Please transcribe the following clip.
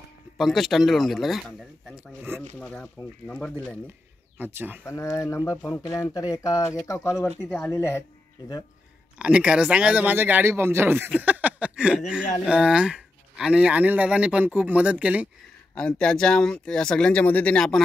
पंकज टंडेलवरून घेतला का? त्यांनी सांगितलं, मी तुम्हाला फोन नंबर दिला आहे मी. पण नंबर फोन केल्यानंतर एका एका कॉलवरती ते आलेले आहेत इथं. आणि खरं सांगायचं, माझी गाडी पंक्चर होती. अर्जंटली आले. आणि अनिल दादांनी पण खूप मदत केली आणि या सगळ्यांच्या मदतीने आपण.